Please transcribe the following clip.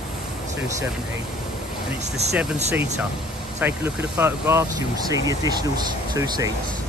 270, and it's the 7-seater. Take a look at the photographs, you will see the additional two seats.